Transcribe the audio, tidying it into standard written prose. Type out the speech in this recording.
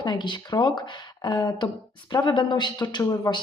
Na jakiś krok, to sprawy będą się toczyły właśnie.